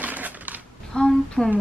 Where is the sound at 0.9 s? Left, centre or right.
Left.